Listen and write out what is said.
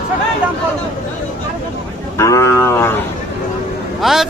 হ্যাঁ।